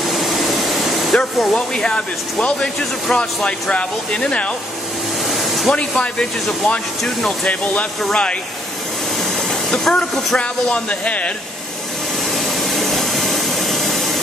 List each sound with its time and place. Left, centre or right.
0.1 s air conditioning: centre
1.8 s speech: left
5.3 s a sound: centre
5.8 s speech: centre
7.2 s speech: left
9.5 s speech: centre
10.3 s speech: left
12.3 s hair dryer: centre